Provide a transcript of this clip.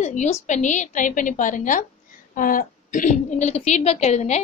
Use பண்ணி try பண்ணி பாருங்கள். எங்களுக்கு ஃபீட்பேக் எழுதுங்க.